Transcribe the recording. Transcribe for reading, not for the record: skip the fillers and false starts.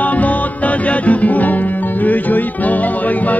Amóta jajuhu, yjoipóva.